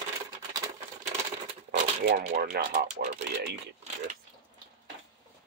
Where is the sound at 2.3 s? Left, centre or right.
Right.